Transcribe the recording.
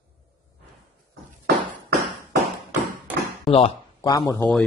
Rồi, qua một hồi.